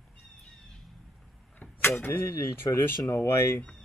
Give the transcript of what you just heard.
So this is the traditional way.